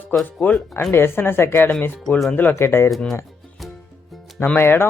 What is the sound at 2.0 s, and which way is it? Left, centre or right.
Speech, centre.